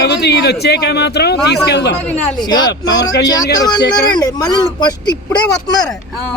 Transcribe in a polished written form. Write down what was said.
కాకపోతే ఈయన వచ్చాక మాత్రం తీసుకెళ్దాం. ఇగో పవన్ కళ్యాణ్ గారు వచ్చాక మళ్ళీ ఫస్ట్ ఇప్పుడే వస్తున్నారు.